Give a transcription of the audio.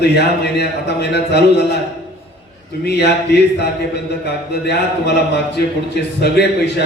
या महिन्यात, आता महिना चालू झाला, तुम्ही या 30 तारखेपर्यंत कागद द्या, तुम्हाला मागचे पुढचे सगळे पैसे.